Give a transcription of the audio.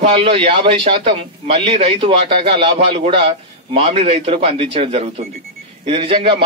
లాభాల్లో 50% మళ్లీ రైతు వాటాగా లాభాలు కూడా మామిడి రైతులకు అందించడం జరుగుతుంది. ఇది నిజంగా.